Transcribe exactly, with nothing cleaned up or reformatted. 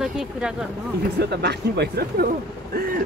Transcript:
के कुरा गर्नु? हिजो त बानी भइसक्यो।